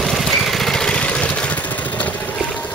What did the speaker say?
(no speech)